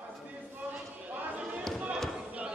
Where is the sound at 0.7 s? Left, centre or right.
Right.